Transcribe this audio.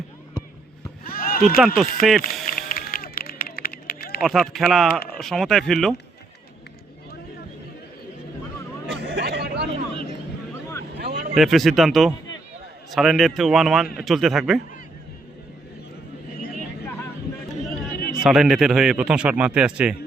দুর্দান্ত সেভ, অর্থাৎ খেলা সমতায় ফিরল। রেফারি সিদ্ধান্ত, সাডেন ডেথ 1-1 চলতে থাকবে। সাডেন ডেথের হয়ে প্রথম শট মারতে আসছে।